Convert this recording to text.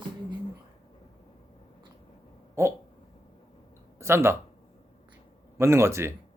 어? 싼다. 맞는 거 같지?